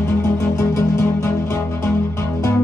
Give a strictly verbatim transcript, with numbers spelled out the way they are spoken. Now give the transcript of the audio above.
(no speech)